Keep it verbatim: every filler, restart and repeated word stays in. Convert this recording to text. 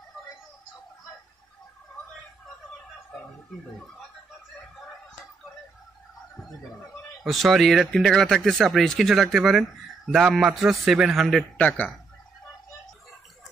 ও sorry, এটা তিনটা colour থাকতেছে, আপনি স্ক্রিনশট রাখতে পারেন। দাম মাত্র সেভেন হান্ড্রেড টাকা।